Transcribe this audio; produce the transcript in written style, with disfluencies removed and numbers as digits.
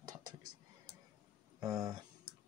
Tattoos.